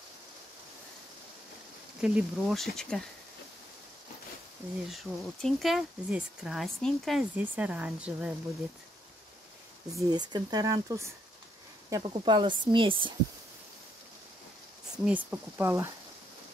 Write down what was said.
Калиброшечка. Здесь желтенькая, здесь красненькая, здесь оранжевая будет. Здесь кантарантус. Я покупала смесь. Смесь покупала.